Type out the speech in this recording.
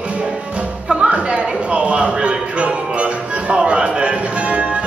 Come on, Daddy. Oh, I really couldn't, but all right then.